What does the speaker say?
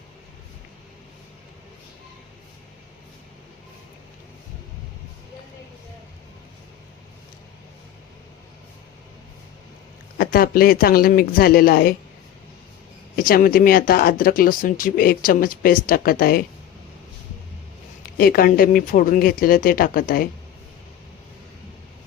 आता आपलं हे चांगलं मिक्स झालेलं आहे. याच्यामध्ये मी आता अद्रक लसूणची 1 चमच पेस्ट टाकत आहे. एक अंडे मी फोडून घेतलेलं ते टाकत आहे.